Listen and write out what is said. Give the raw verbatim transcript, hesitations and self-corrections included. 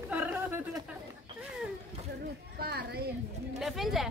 Perut. Perut parah ini. Devin.